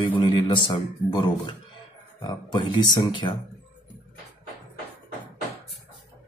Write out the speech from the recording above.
गुणिले लसावी बरोबर पहिली संख्या.